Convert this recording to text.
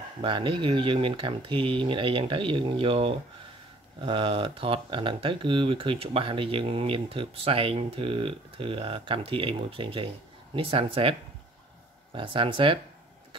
បាទនេះគឺយើងមានកម្មវិធីមានអីចឹងទៅយើងយកថតអាហ្នឹងទៅគឺវាឃើញច្បាស់ហើយយើងមានធ្វើផ្សែងធ្វើកម្មវិធីអីមួយផ្សេងផ្សេងនេះ sunset បាទ sunset។